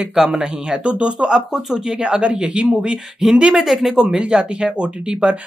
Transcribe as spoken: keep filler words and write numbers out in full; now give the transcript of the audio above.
कम नहीं है। तो दोस्तों आप खुद सोचिए कि अगर यही मूवी हिंदी में देखने को मिल जाती है O T T पर।